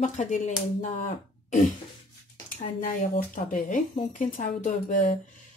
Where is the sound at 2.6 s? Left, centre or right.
Left.